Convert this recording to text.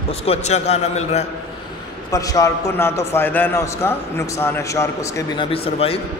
उसको अच्छा खाना मिल रहा है, पर शार्क को ना तो फ़ायदा है ना उसका नुकसान है, शार्क उसके बिना भी सर्वाइव।